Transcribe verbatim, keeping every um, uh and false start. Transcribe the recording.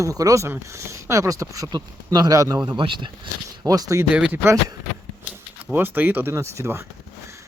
Колесами. Ну, я просто, що тут наглядно воно, бачите. Ось стоїть дев'ять і п'ять, ось стоїть одинадцять і два.